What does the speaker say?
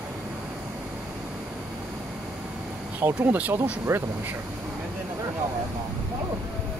好重的消毒水，怎么回事？